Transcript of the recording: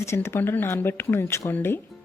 చింతపండును నానబెట్టుకుని ఉంచుకోండి.